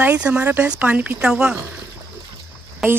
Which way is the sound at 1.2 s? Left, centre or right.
Centre.